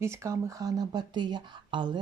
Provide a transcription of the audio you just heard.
Військами хана Батия, але